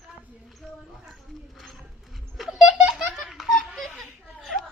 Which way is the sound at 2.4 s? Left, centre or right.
Centre.